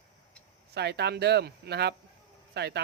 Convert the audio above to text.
ใส่ตามเดิมนะครับ ใส่ตาม